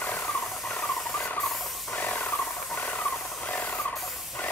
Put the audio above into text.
(no speech)